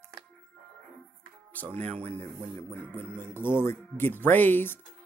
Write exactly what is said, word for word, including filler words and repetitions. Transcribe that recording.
So now when the, when when when when glory get raised,